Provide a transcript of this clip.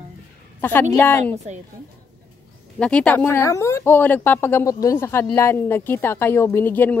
Sa Kadlan. Nakita mo na. Oo, nagpapagamot doon sa Kadlan. Nagkita kayo, binigyan mo.